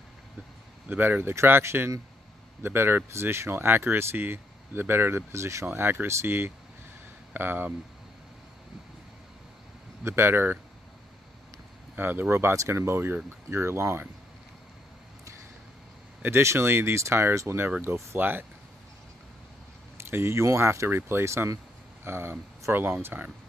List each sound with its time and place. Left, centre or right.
0.8 s speech: right
1.3 s speech: right
5.7 s speech: right
10.0 s speech: right
11.9 s speech: right
16.2 s speech: right
20.0 s speech: right